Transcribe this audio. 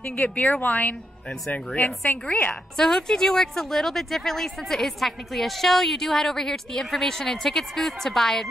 You can get beer, wine, and sangria. And sangria. So Hoop-Dee-Doo works a little bit differently since it is technically a show. You do head over here to the information and tickets booth to buy.